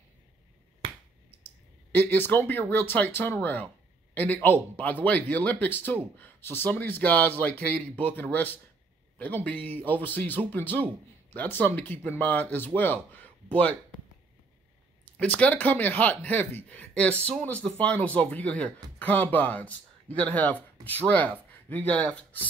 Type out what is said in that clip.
It's going to be a real tight turnaround. And oh, by the way, the Olympics too. So some of these guys like KD, Book, and the rest, they're going to be overseas hooping too. That's something to keep in mind as well. But it's going to come in hot and heavy. As soon as the finals over, you're going to hear combines. You're going to have draft. Then you got to have